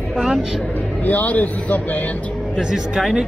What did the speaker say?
Punch? Ja, das ist eine Band. Das ist keine